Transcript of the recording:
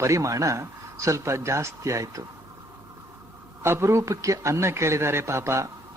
ಪರಿಮಾಣ ಸ್ವಲ್ಪ ಜಾಸ್ತಿ ಆಯಿತು. ಅಪರೂಪಕ್ಕೆ ಅನ್ನ ಕೇಳಿದ್ದಾರೆ ಪಾಪ.